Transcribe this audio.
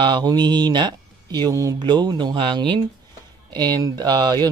Humihina yung blow ng hangin. And yun.